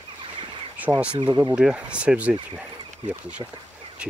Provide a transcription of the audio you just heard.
Sonrasında da buraya sebze ekimi yapılacak.